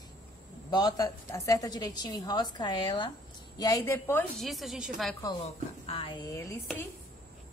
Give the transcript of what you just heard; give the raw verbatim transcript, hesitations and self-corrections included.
Bota, acerta direitinho, enrosca ela. E aí, depois disso, a gente vai colocar a hélice.